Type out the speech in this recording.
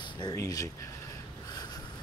They're easy.